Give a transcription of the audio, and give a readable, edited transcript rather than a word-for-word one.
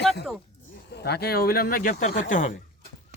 করতো। তাকে অবিলম্বে গ্রেপ্তার করতে হবে।